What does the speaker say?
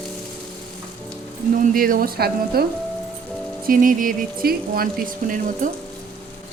নুন দিয়ে দেবো স্বাদ মতো। চিনি দিয়ে দিচ্ছি 1 টিস্পুনের মতো।